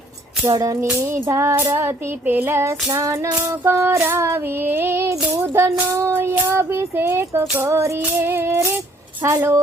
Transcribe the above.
જળની ધારાથી પેલા સ્નાન કરાવીએ, દૂધનો અભિષેક કરીએ રે. હાલો.